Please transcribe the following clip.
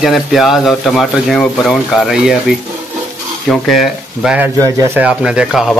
यानी प्याज और टमाटर जो है वो ब्राउन कर रही है अभी, क्योंकि बाहर जो है जैसे आपने देखा हवा।